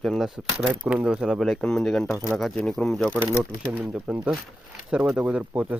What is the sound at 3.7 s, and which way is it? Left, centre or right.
Speech, right.